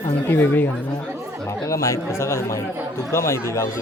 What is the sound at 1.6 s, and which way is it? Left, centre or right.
Speech, left.